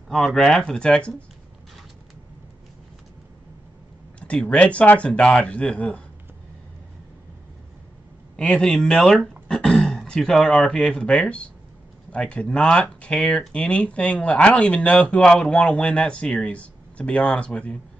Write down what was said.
Autograph for the Texans. Dude, Red Sox and Dodgers. Ugh. Anthony Miller, two-color RPA for the Bears. I could not care anything less. I don't even know who I would want to win that series, to be honest with you.